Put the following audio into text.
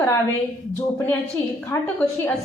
करावे? झोपण्याची खाट कशी.